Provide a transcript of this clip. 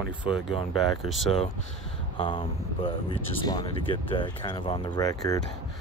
Foot going back or so. But we just wanted to get that kind of on the record.